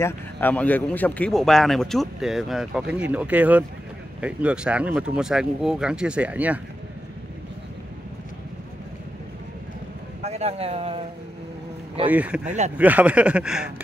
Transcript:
Nhá. Mọi người cũng xem kỹ bộ ba này một chút để có cái nhìn ok hơn. Đấy, ngược sáng nhưng mà Tùng Bonsai cũng cố gắng chia sẻ nha. Cái đang mấy lần.